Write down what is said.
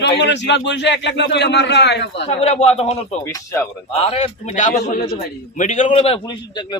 জঙ্গলের সীমাত বসে এক লাখ না বইয়া মার রায় করে বয়া তখন তো। বিশ্বাস করেন। আরে তুমি যাবো মেডিকেল করে ভাই, পুলিশ দেখলে।